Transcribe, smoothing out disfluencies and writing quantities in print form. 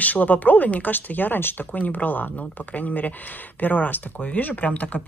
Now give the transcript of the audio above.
Решила попробовать. Мне кажется, я раньше такой не брала. Ну, вот, по крайней мере, первый раз такое вижу. Прям так.